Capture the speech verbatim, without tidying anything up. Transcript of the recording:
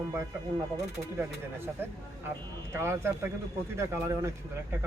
লম্বা একটা ওড়না পাবেন প্রতিটা ডিজাইনের সাথে। আর কালার চার্টটা কিন্তু প্রতিটা কালারে অনেক সুন্দর একটা।